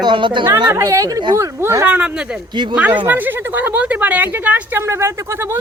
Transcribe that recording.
না না ভাই, এইগুলি ভুল ভুল ধারণা আপনাদের। কি ভুল ধারণা? মানুষ মানুষের সাথে কথা বলতে পারে, এক জায়গায় আসছে আমরা বেড়াতে, কথা বলতে।